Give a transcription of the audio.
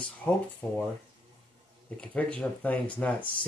hoped for, the conviction of things not